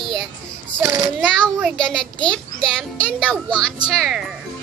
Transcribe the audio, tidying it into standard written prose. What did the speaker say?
So now we're gonna dip them in the water.